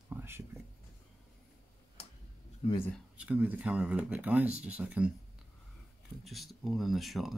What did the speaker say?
Right, I should be. Just gonna move the camera over a little bit, guys, just so I can get just all in the shot.